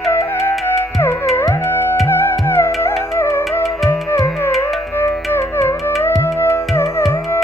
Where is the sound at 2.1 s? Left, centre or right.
Left.